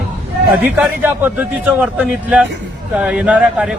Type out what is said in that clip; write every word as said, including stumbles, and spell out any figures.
अधिकारी ज्या पद्धतीचं वर्तन इथल्या अ, येणाऱ्या कार्य.